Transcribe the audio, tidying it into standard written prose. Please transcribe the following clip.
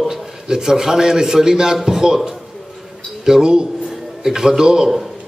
לצרכן היין הישראלי מעט פחות. פרו, אקוודור.